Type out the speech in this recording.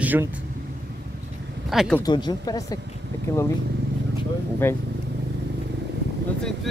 Junto. Ah, aquele todo junto parece aquele ali. O velho. Não tem.